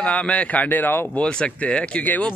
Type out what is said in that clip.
नाम है खांडेराव बोल सकते हैं, क्योंकि वो।